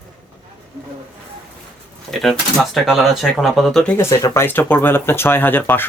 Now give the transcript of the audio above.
এটার পাঁচটা কালার আছে এখন আপাতত, ঠিক আছে। এটার প্রাইসটা পড়বে হলো আপনার 6500।